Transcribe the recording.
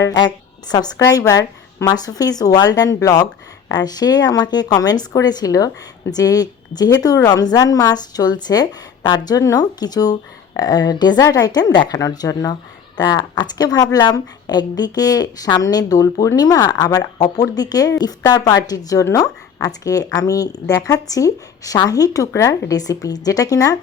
এক subscriber Masfiz world and blog, সে আমাকে comments করেছিল যে যেহেতু রমজান মাস চলছে তার জন্য কিছু ডেজার্ট আইটেম দেখানোর জন্য। তা আজকে ভাবলাম একদিকে সামনে দোল পূর্ণিমা, আবার অপর দিকে ইফতার পার্টির জন্য আজকে আমি দেখাচ্ছি শাহি টুকরার রেসিপি, যেটা কিনা।